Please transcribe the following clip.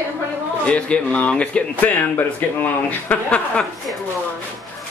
Getting pretty long. It's getting long. It's getting thin, but it's getting long. Yeah, it's getting long.